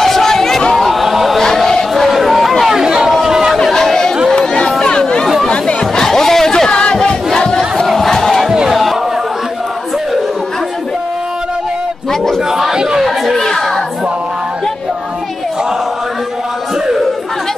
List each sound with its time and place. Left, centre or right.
0.0 s a sound: centre
0.7 s a sound: centre
1.4 s a sound: centre
2.0 s chatter: centre
2.7 s chatter: right
3.7 s chatter: centre
4.4 s chatter: left
5.9 s chatter: centre
6.7 s battle cry: left
7.3 s battle cry: left
7.7 s crowd: centre
8.6 s a sound: centre
13.0 s chatter: centre